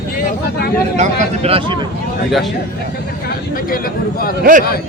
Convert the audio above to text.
দাম চাচ্ছি 82 ভাই। 82।